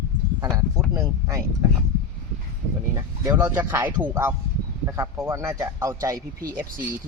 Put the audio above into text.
ขนาดฟุตหนึ่งให้นะครับ ตัวนี้นะ เดี๋ยวเราจะขายถูกเอานะครับ เพราะว่าน่าจะเอาใจพี่ๆ FC ที่